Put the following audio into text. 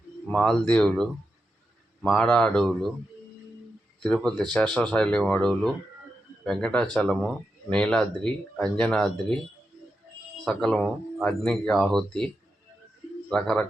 మాల్దీవులు, మాడా అడవులు, తిరుపతి శేషశైలం అడవులు, వెంకటాచలము, నీలాద్రి, అంజనాద్రి సకలము అగ్నికి ఆహుతి. రకరకాల.